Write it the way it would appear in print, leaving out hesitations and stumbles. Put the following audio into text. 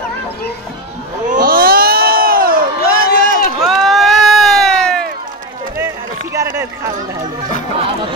সিগারেটের খাল।